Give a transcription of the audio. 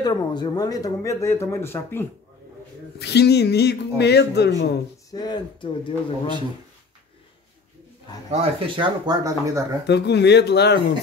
Irmão, os irmãos ali estão com medo aí, tamanho do sapinho. Pequenininho, com medo, irmão. Santo Deus, irmão. Ah, é fechar no quarto lá de medo da rã. Tô com medo lá, irmão.